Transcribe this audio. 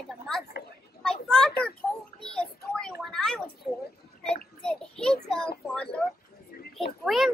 The Muslim. My father told me a story when I was 4 that his father, his